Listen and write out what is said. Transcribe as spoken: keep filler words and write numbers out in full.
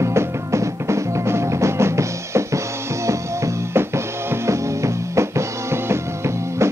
(no speech)